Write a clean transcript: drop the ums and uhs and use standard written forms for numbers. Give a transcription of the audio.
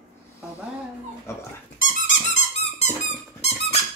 Bye-bye. Bye-bye.